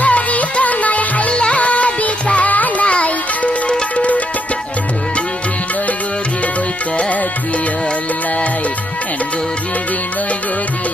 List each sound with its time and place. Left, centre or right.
0.0 s music: left
1.3 s music: left